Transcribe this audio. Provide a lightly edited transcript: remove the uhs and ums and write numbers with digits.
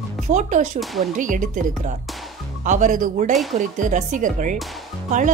Photoshoot ஒன்று எடுத்திருக்கிறார். அவரது உடை குறித்து ரசிகர்கள் பல